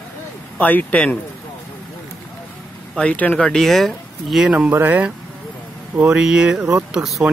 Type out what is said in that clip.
i10 गाड़ी है, ये नंबर है और ये रोहतक।